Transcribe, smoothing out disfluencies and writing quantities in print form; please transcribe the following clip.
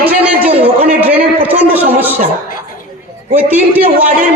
ড্রেনের জন্য ওখানে ড্রেনের প্রচণ্ড সমস্যা। ওই তিনটে ওয়ার্ডের।